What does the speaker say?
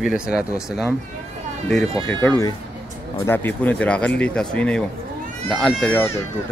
علیه الصلاة والسلام ډېرې خوښې کړې وې او دا پیپونه ترې راغلي، تاسو یې نه یو د هلته بیا ورته.